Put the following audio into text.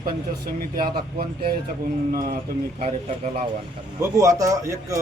पंचायत समिती आता कोणत्या याच्याकडून तुम्ही कार्यकर्त्याला आव्हान करणार? बघू आता एक.